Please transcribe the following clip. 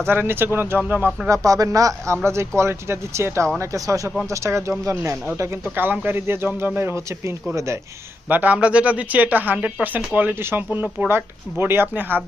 হাজারের নিচে কোনো জমজম আপনারা পাবেন না। আমরা যে কোয়ালিটিটা দিচ্ছি এটা অনেকে 650 টাকা জমজম নেন, ওটা কিন্তু কালামকারি দিয়ে জমজমের হচ্ছে প্রিন্ট করে দেয়, বাট আমরা যেটা দিচ্ছি এটা 100% কোয়ালিটি সম্পূর্ণ প্রোডাক্ট। বডি আপনি হাত